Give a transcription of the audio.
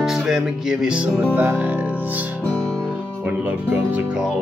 Let me give you some advice. When love comes a calling.